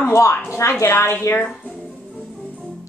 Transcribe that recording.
What? Can I get out of here?